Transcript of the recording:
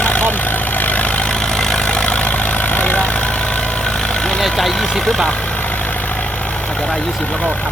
คอม ได้เวลา ไม่แน่ใจ 20 หรือเปล่า ถ้าจะได้ 20 แล้วก็ขับ